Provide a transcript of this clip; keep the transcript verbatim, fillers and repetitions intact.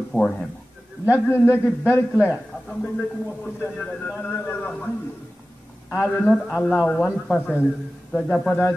For him. Let me make it very clear. I will not allow one person to jeopardize.